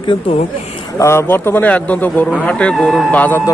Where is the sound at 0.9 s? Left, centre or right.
Left.